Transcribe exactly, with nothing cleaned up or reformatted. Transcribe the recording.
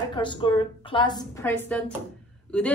Medical School Class President, 의대.